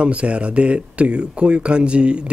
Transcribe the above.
寒さやらでという、こういう感じ。